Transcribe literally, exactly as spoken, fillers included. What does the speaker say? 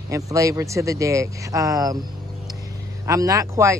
and flavor to the deck. Um, I'm not quite